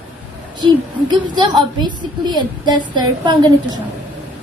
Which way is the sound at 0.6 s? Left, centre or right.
Centre.